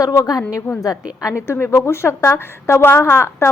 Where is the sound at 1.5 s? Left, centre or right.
Left.